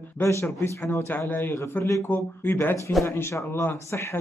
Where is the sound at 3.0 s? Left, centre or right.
Left.